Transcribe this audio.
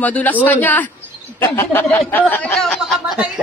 Madulas ka niya. Ikaw, makamatay.